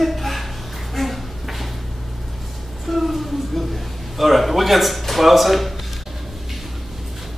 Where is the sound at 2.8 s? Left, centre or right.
Centre.